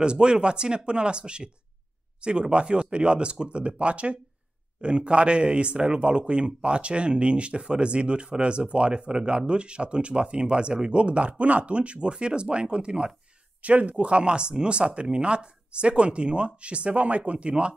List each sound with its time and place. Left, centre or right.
0.0 s speech: right
13.6 s speech: right